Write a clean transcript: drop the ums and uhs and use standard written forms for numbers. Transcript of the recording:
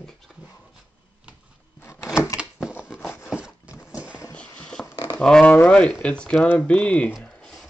All right, it's going to be.